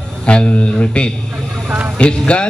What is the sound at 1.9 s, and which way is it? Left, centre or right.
Speech, left.